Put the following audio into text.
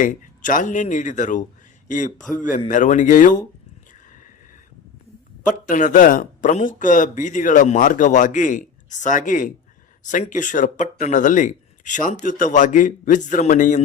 ಚಾಲನೆ ನೀಡಿದರು. ಈ ಭವ್ಯ ಮೆರವಣಿಗೆಯು ಪಟ್ಟಣದ ಪ್ರಮುಖ ಬೀದಿಗಳ ಮಾರ್ಗವಾಗಿ ಸಾಗಿ ಸಂಕೇಶ್ವರ ಪಟ್ಟಣದಲ್ಲಿ ಶಾಂತಿಯುತವಾಗಿ ವಿಜೃಂಭಣೆಯಿಂದ.